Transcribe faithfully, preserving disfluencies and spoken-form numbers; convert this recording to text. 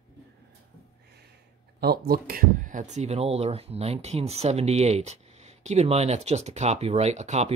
Oh, look, that's even older, nineteen seventy-eight. Keep in mind that's just a copyright. A copy.